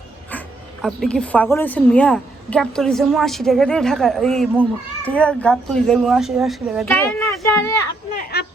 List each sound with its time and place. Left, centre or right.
0.3 s speech: centre
8.1 s speech: left